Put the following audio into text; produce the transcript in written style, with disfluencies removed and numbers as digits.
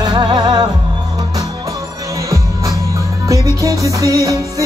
Now, baby, can't you see?